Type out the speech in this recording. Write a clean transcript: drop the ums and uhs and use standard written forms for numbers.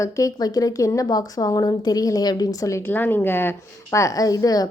Cake வைக்கிறதுக்கு என்ன box வாங்கணும்னு தெரியலையே அப்படின்னு சொல்லிட்டுலாம் நீங்கள் இது.